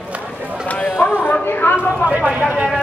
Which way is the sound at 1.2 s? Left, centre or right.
Left.